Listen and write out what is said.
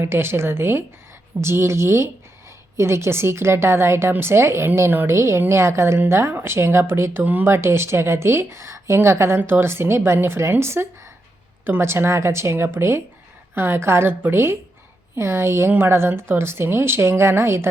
Taste ಇರ್ತೈತಿ. ಜೀರಿಗೆ, ಇದಕ್ಕೆ ಸೀಕ್ರೆಟ್ ಆದ ಐಟಮ್ಸೇ ಎಣ್ಣೆ ನೋಡಿ. ಎಣ್ಣೆ ಹಾಕೋದ್ರಿಂದ ಶೇಂಗಾ ಪುಡಿ ತುಂಬ ಟೇಸ್ಟಿ ಆಗೈತಿ. ಹೆಂಗೆ ಹಾಕೋದಂತ ತೋರಿಸ್ತೀನಿ ಬನ್ನಿ ಫ್ರೆಂಡ್ಸ್. ತುಂಬ ಚೆನ್ನಾಗಿ ಆಕತಿ ಶೇಂಗಾ ಪುಡಿ. ಖಾರದ ಪುಡಿ ಹೆಂಗೆ ಮಾಡೋದಂತ ತೋರಿಸ್ತೀನಿ. ಶೇಂಗಾನ ಈ ಥರ.